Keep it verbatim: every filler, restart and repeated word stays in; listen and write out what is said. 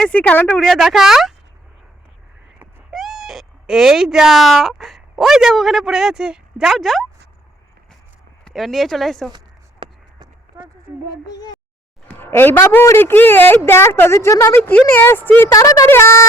এসেছি, খেলনাটা উড়িয়ে দেখা। এই যা, ওই দেখ ওখানে পড়ে গেছে। যাও যাও, এবার নিয়ে চলে এসো। এই বাবু রিকি, এই দেখ তোদের জন্য আমি কি নিয়ে এসেছি, তাড়াতাড়ি আয়।